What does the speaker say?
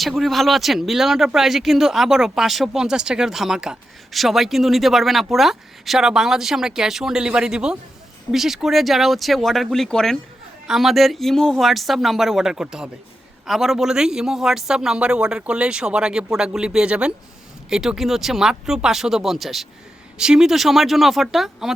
আশা করি ভালো আছেন। বিলাল এন্টারপ্রাইজে কিন্তু আবারও 550 টাকার ধামাকা, সবাই কিন্তু নিতে পারবেন আপুরা। সারা বাংলাদেশে আমরা cash on delivery দিব। বিশেষ করে যারা হচ্ছে অর্ডারগুলি করেন, আমাদের ইমো হোয়াটসঅ্যাপ নাম্বারে অর্ডার করতে হবে। আবারও বলে দিই, ইমো হোয়াটসঅ্যাপ নাম্বারে অর্ডার করলে সবার আগে প্রোডাক্টগুলি পেয়ে যাবেন। এটাও কিন্তু হচ্ছে মাত্র 550, সীমিত সময়ের জন্য অফারটা। আমাদের।